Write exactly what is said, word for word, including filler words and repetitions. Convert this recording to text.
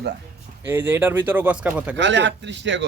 এই যে এটার ভিতরেও গস কাপড় থাকবে। খালি আটত্রিশ টাকা।